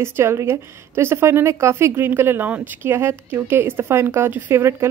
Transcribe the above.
चल रही है। तो इस दफ़ा इन्होंने काफ़ी green colour launch किया है, क्योंकि इस दफ़ा इनका जो फेवरेट कलर।